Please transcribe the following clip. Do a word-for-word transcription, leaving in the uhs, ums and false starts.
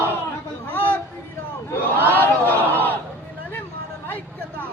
జోహార్ PV రావు. వర్ధిల్లాలి మాలల ఐక్యత.